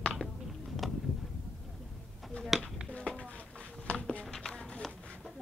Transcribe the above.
Here you go.